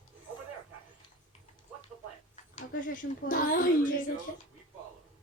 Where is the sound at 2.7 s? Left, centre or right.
Left.